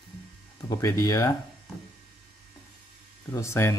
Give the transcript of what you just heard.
Tokopedia, terus send.